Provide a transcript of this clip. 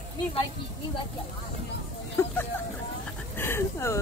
Me like it a lot.